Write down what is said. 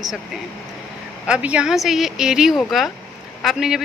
सकते हैं। अब यहाँ से ये एरी होगा। आपने जब